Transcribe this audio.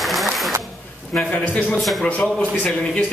Να ευχαριστήσουμε τους εκπροσώπους της Ελληνικής.